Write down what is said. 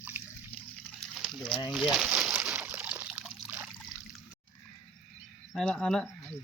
भेंग्या. आना.